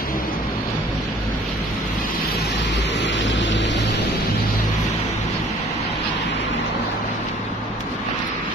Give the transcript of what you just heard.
(no speech)